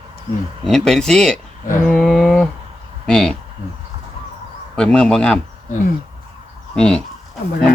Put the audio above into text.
อืม นี่เป็นซี่ เออ นี่ อืม เฮ้ยมือบ่งาม อืม นี่ ธรรมดา